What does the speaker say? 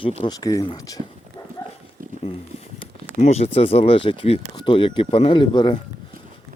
Трошки іначе. Може, це залежить від хто які панелі бере.